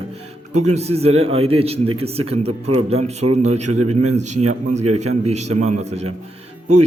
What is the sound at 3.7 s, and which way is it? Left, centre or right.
A man's voice, right.